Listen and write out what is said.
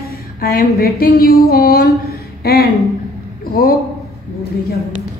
I am waiting you all and hope, भूल गई क्या बोलूं।